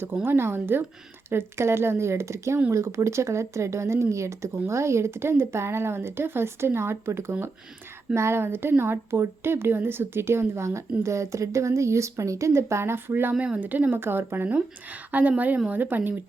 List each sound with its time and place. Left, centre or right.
0.0 s speech: right
1.3 s a woman's voice: right
13.6 s a woman's voice: right
14.0 s speech: right
15.1 s a woman's voice: right